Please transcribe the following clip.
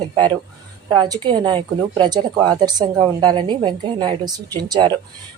తెలిపారు. రాజకీయ నాయకులు ప్రజలకు ఆదర్శంగా ఉండాలని వెంకయ్యనాయుడు సూచించారు.